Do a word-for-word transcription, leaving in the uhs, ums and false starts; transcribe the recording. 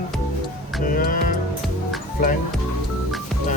เนื้อ flank.